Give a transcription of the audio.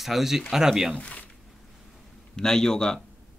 サウジアラビアの内容が。